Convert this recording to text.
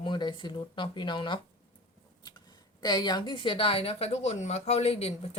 มือใดสิหลุดเนาะพี่น้องเนาะ แต่อย่างที่เสียดายนะคะ ทุกคนมาเข้าเลขเด่นประจ